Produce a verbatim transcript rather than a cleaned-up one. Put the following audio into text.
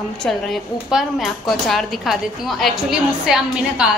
हम चल रहे हैं ऊपर, मैं आपको अचार दिखा देती हूँ। एक्चुअली मुझसे अम्मी ने कहा।